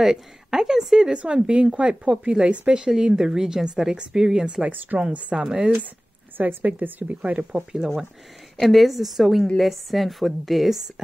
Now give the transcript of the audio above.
But I can see this one being quite popular, especially in the regions that experience like strong summers. So I expect this to be quite a popular one. And there's a sewing lesson for this.